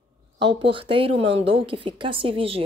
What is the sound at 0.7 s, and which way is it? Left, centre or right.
Speech, right.